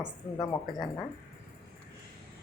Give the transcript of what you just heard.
వస్తుందో మొక్కజొన్న.